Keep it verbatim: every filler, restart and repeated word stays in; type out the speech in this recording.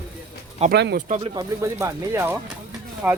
આપણે મોસ્ટ ઓફલી પબ્લિક બધી બહાર નહીં આવો. આ.